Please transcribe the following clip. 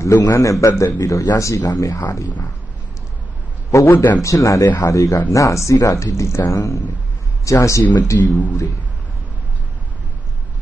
လုပ်ငန်းနဲ့ပတ်သက်ပြီးတော့ရရှိလာမယ့်ဟာတွေမှာ ပဝတ္တံဖြစ်လာတဲ့ဟာတွေက နစိရထိတိကံ ကြာရှည်မတည်ဘူးတဲ့။